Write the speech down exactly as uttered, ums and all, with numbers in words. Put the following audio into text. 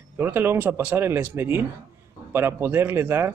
Pero ahorita le vamos a pasar el esmeril para poderle dar.